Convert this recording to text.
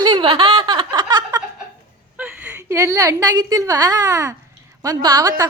ಇಲ್ವಾ? ಎಲ್ಲ ಹಣ್ಣಾಗಿತ್ತಿಲ್ವಾ? ಒಂದು ಬಾವ.